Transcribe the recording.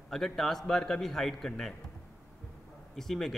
अगर task bar का भी हाइड करना है, इसी में।